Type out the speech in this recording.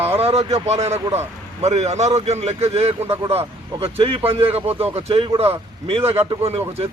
అనారోగ్య పాలైనా కూడా మరి అనారోగ్యాన్ని లెక్క చేయకుండా కూడా ఒక చెయ్యి పని చేయకపోతే ఒక చెయ్యి కూడా మీద కట్టుకొని ఒక చేతి.